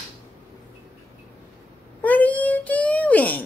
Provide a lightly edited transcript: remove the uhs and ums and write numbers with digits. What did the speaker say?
What are you doing?